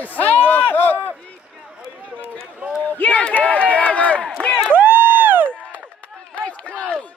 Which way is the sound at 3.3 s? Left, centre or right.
Left.